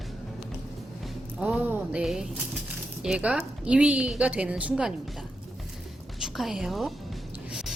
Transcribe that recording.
네. 얘가 2위가 되는 순간입니다. 축하해요.